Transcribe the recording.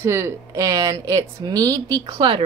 And it's me decluttering.